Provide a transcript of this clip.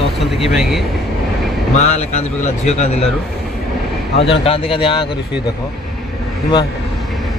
ଅଛନ୍ତି କି ପାଇଁ କି ମା ହେଲେ କାନ୍ଦି ପକେଇଲା ଝିଅ କାନ୍ଦିଲାରୁ, ଆଉ ଜଣେ କାନ୍ଦି କାନ୍ଦି ଆଁ କରି ଶୋଇ ଦେଖ କିମ୍ବା।